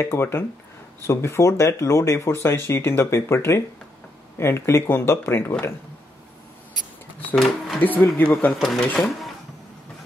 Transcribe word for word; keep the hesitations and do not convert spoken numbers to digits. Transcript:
Button. So before that, load A four size sheet in the paper tray and click on the print button. So this will give a confirmation.